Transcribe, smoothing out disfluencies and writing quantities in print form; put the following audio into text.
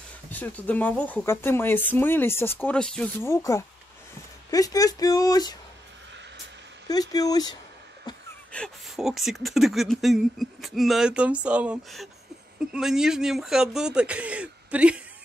Всю эту дымовуху коты мои смылись со скоростью звука. Пюсь, пюсь, пюсь. Пюсь, пюсь. Фоксик такой на этом самом, на нижнем ходу так.